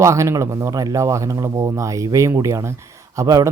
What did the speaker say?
വാഹനങ്ങളും എന്ന് പറഞ്ഞാൽ എല്ലാ വാഹനങ്ങളും പോകുന്ന ഹൈവേയും കൂടിയാണ്. അപ്പോൾ അവിടെ.